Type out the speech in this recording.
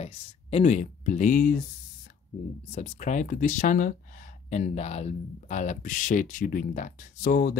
Anyway, please subscribe to this channel and I'll appreciate you doing that. So the